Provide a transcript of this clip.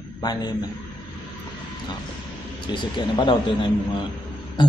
By name này. Đó. Thì sự kiện nó bắt đầu từ ngày mùng.